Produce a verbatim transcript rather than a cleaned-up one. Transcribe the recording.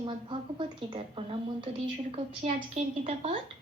শ্রীমদ্ ভগবত গীতার প্রণাম মন্ত্র দিয়ে শুরু করছি আজকের গীতা পাঠ।